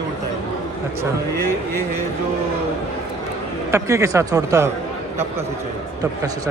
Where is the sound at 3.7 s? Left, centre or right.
Centre.